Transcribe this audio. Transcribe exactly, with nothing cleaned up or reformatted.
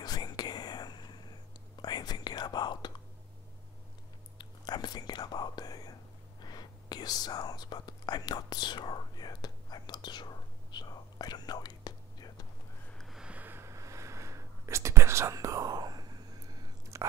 Thinking, I'm thinking about, I'm thinking about the kiss sounds, but I'm not sure yet. I'm not sure, so I don't know it yet. Estoy pensando.